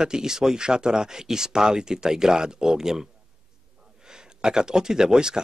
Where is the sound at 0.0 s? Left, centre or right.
Right.